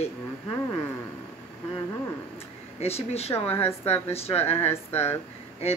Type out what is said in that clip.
And she be showing her stuff and strutting her stuff.